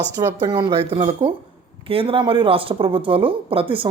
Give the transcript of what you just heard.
రాష్ట్ర వ్యాప్తంగా ఉన్న రైతన్నలకు కేంద్ర మరియు రాష్ట్ర ప్రభుత్వాలు ప్రతి